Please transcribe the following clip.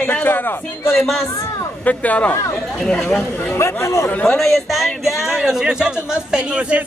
Pick that up. 5 de más. Pick that up. Bueno, ahí están ya los muchachos más felices.